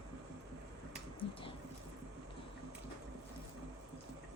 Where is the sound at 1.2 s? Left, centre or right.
Left.